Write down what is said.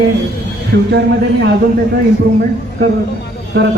फ्युचरमध्ये मी अजून त्याचं इम्प्रूव्हमेंट करत.